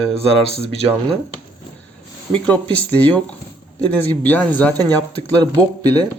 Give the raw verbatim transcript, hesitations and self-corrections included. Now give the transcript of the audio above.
Zararsız bir canlı. Mikrop pisliği yok. Dediğiniz gibi yani zaten yaptıkları bok bile.